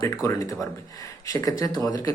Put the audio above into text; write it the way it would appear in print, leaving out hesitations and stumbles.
করে নিতে পারবে। সেক্ষেত্রে তোমাদেরকে।